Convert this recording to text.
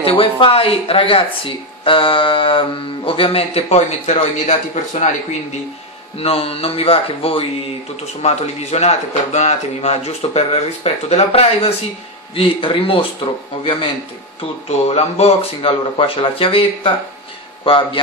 Wi-Fi, ragazzi, ovviamente poi metterò i miei dati personali, quindi non mi va che voi tutto sommato li visionate, perdonatemi, ma giusto per il rispetto della privacy vi rimostro ovviamente tutto l'unboxing. Allora, qua c'è la chiavetta, qua abbiamo.